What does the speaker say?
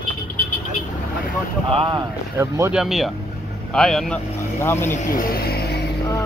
Ah, 1100. Aya, how many kilos?